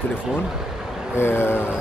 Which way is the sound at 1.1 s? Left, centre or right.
Left.